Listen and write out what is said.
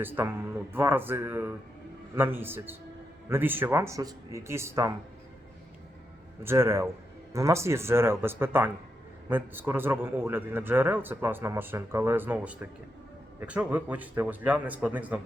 Там, ну, два рази на місяць. Навіщо вам щось, якісь там GRL? Ну, у нас є GRL, без питань. Ми скоро зробимо огляд і на GRL, це класна машинка, але знову ж таки, якщо ви хочете ось для нескладних завдань.